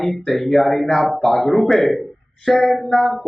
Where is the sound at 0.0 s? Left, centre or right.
Centre.